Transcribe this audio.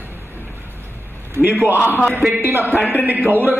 మీకు ఆహారం పెట్టిన తండ్రిని గౌరవ.